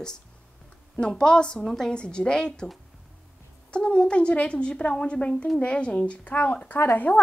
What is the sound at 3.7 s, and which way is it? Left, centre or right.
A woman's voice, centre.